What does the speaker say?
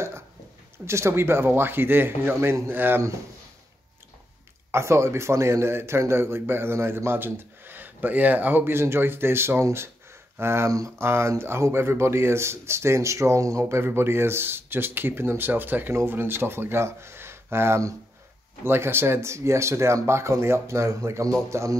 Just a wee bit of a wacky day, you know what I mean? I thought it'd be funny and it turned out like better than I'd imagined. But yeah, I hope you enjoyed today's songs. And I hope everybody is staying strong. I hope everybody is just keeping themselves ticking over and stuff like that. Like I said yesterday, I'm back on the up now. Like I'm